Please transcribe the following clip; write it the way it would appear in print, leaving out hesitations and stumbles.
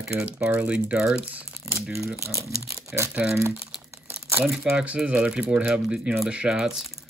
At Barleague Darts, we do halftime lunch boxes. Other people would have the, you know, the shots.